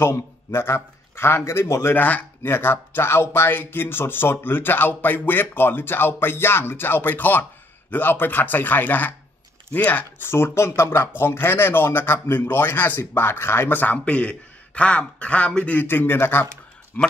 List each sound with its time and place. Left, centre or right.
0.5 s a man's voice: left
2.0 s a man's voice: left
2.4 s speech: left
10.2 s a man's voice: left
13.9 s a man's voice: left
15.9 s speech: left
17.0 s a man's voice: left